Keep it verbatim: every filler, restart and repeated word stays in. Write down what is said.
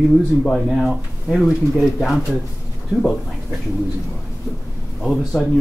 Losing by now. Maybe we can get it down to two boat lengths that you're losing by. All of a sudden,